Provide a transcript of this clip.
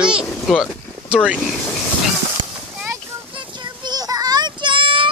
What? 3.